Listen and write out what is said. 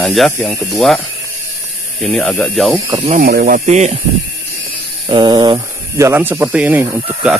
Nanjak yang kedua ini agak jauh karena melewati jalan seperti ini untuk ke.